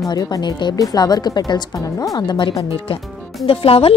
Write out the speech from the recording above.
மாதிரியும் பண்ணியிருக்கேன். எப்படி ஃப்ளவருக்கு பெட்டல்ஸ் பண்ணணும் அந்த மாதிரி பண்ணியிருக்கேன். இந்த ஃப்ளவரில்.